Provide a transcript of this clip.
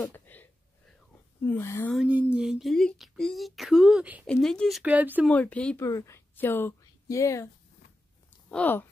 Look. Wow, that looks really cool. And I just grabbed some more paper. So, yeah. Oh.